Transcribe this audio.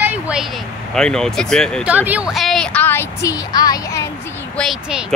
Waiting. I know, it's a bit. W-A-I-T-I-N-G, waiting.